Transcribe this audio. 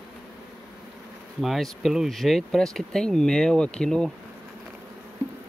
Mas pelo jeito parece que tem mel aqui no.